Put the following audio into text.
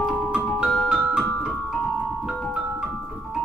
(no speech)